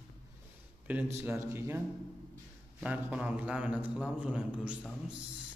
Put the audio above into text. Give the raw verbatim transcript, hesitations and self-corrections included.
Birinchilar kelgan. Narigi xonamizni laminat qilamiz, uni ham ko'rsatamiz.